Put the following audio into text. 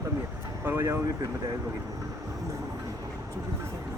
कमी आहे. परवा जेव्हा मी फिरलो त्यावेळेस बघितलं. चुकीचं.